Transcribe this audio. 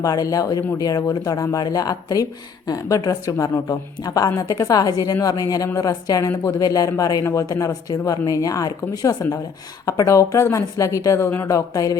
പാടില്ല, ഒരു മുടിയഴ പോലും തൊടാൻ പാടില്ല, അത്രയും ബെഡ് റെസ്റ്റും പറഞ്ഞു കേട്ടോ. അപ്പോൾ അന്നത്തെയൊക്കെ സാഹചര്യം എന്ന് പറഞ്ഞു കഴിഞ്ഞാൽ നമ്മൾ റെസ്റ്റ് ആണെന്ന് പൊതുവെ എല്ലാവരും പറയുന്ന പോലെ തന്നെ റെസ്റ്റ് എന്ന് പറഞ്ഞു കഴിഞ്ഞാൽ ആർക്കും വിശ്വാസം ഉണ്ടാവില്ല. അപ്പോൾ ഡോക്ടർ അത് മനസ്സിലാക്കിയിട്ട് തോന്നുന്നു ഡോക്ടർ അതിൽ.